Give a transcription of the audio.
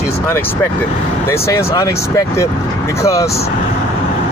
Is unexpected. They say it's unexpected because